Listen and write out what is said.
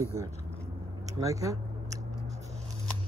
Good. Like it?